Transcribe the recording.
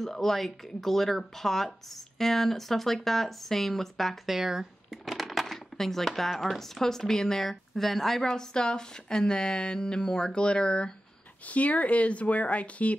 Like glitter pots and stuff like that. Same with back there. Things like that aren't supposed to be in there. Then eyebrow stuff, and then more glitter. Here is where I keep